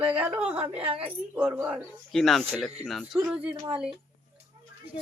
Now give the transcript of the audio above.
গেল, আমি একা কি করবো আমি? কি নাম ছেলে, কি নাম? সুরজিৎ মালিক।